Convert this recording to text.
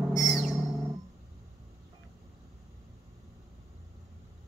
(no speech)